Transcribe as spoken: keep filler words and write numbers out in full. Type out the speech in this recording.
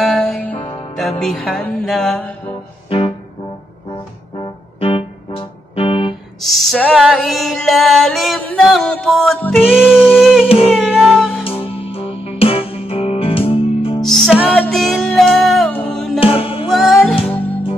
Ay tabihan na. Sa ilalim ng puting ilaw, sa dilaw na buwan.